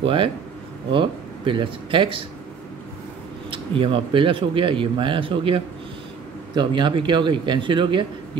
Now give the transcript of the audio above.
Square और plus x, ये हमारा प्लस हो गया, ये माइनस हो गया, तो अब यहाँ पे क्या हो गया, कैंसिल हो गया।